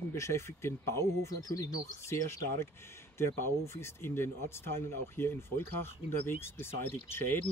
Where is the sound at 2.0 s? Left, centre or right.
Left.